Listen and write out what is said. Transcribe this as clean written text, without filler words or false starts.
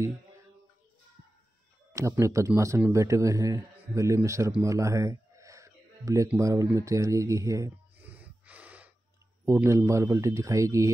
अपने पद्मासन में बैठे हुए हैं, गले में सर्पमाला है, ब्लैक मार्बल में तैयार की गई है, ओरिजिनल मार्बल दिखाई गई है।